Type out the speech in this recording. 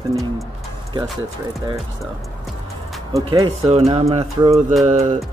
Thinning gussets right there. So okay, so now I'm gonna throw the